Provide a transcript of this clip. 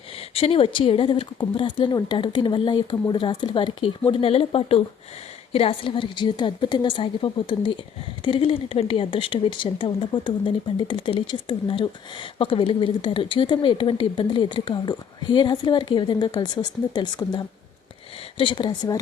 శని వచ్చి ఏడాది వరకు కుంభరాశిలోనే ఉంటాడు. దీనివల్ల ఈ యొక్క 3 రాశుల వారికి 3 నెలల పాటు ఈ రాశుల వారికి జీవితం అద్భుతంగా సాగిపోబోతుంది. తిరిగిలేనటువంటి అదృష్టం వీరి చెంత ఉండబోతుందని పండితులు తెలియజేస్తూ ఉన్నారు. ఒక వెలుగు వెలుగుతారు. జీవితంలో ఎటువంటి ఇబ్బందులు ఎదురుకావడు. ఏ రాశుల వారికి ఏ విధంగా కలిసి వస్తుందో తెలుసుకుందాం. వృషభ రాశి వారు.